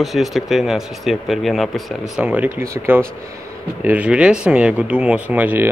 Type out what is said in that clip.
Pusės tik tai, nes vis tiek per vieną pusę visam variklį sukels. Ir žiūrėsim, jeigu dūmo sumažėjo.